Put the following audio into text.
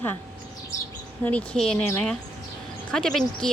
ค่ะ เฮอริเคนเห็นไหมคะ เขาจะเป็นเกลี